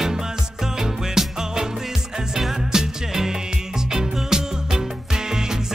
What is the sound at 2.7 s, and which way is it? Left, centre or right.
Music, centre.